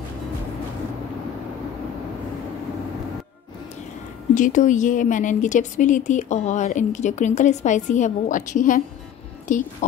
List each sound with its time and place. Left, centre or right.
4.3 s speech: left